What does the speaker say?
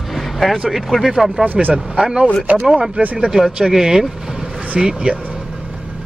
And so it could be from transmission. Now I'm pressing the clutch again. See, yes.